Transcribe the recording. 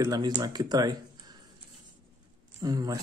Es la misma que trae.